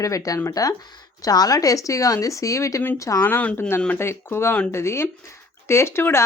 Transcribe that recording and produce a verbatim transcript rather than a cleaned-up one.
పెట్టాను అనమాట. చాలా టేస్టీగా ఉంది. సి విటమిన్ చాలా ఉంటుందన్నమాట, ఎక్కువగా ఉంటుంది. టేస్ట్ కూడా.